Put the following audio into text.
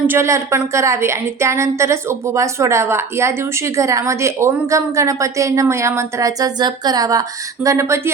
जल अर्पण करावे आणि त्यानंतरच उपवास सोडावा. या दिवशी घरामध्ये ओम गम गणपती नमः या मंत्राचा जप करावा. गणपती.